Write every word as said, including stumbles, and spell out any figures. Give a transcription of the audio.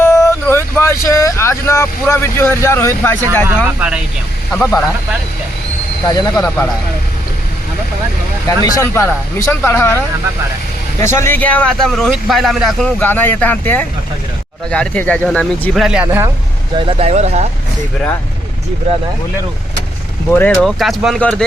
रोहित भाई से आज ना पूरा वीडियो हेर जा रोहित भाई से जाय हम आंबा पाड़ा काजना कोना पाड़ा का मिशन पाड़ा मिशन पाड़ा वाला स्पेशली गेम आता रोहित भाई आम्ही दाखवू गाना येत हा ते गाडी थे जाय जहन आम्ही जिब्रा लिया ना जयला ड्रायव्हर हा जिब्रा जिब्रा ना बोलेरो बोरेरो काच बंद कर दे.